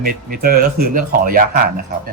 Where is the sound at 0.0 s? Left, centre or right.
Right.